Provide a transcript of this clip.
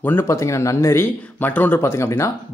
ஒன்று பார்த்தீங்கன்னா நன்னெறி, மற்றொன்று பார்த்தீங்க அப்படின்னா